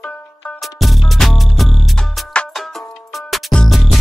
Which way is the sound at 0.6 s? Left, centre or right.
Centre.